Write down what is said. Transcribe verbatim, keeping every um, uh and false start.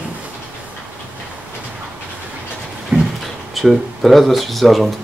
Czy prezes i zarząd